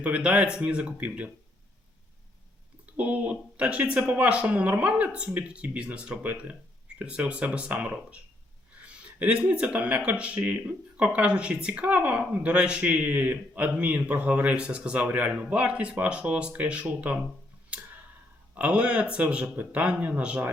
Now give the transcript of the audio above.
Відповідає ціні закупівлі. Ну, та чи це, по-вашому, нормально собі такий бізнес робити? Що ти все у себе сам робиш? Різниця там, м'яко кажучи, цікава. До речі, адмін проговорився, сказав реальну вартість вашого скайшута. Але це вже питання, на жаль.